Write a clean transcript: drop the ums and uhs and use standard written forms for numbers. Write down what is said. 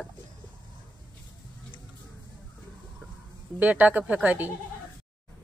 बेटा के फेकरी।